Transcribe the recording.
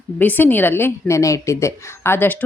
ಬಿಸಿ ನೀರಲ್ಲಿ ನೆನೆ ಇಟ್ಟಿದ್ದೆ. ಆದಷ್ಟು.